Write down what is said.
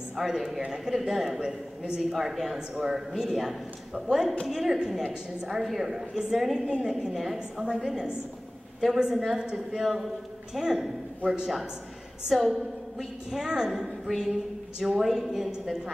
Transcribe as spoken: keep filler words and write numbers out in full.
Are there here? And I could have done it with music, art, dance, or media, but what theater connections are here? Is there anything that connects? Oh my goodness, there was enough to fill ten workshops. So we can bring joy into the classroom.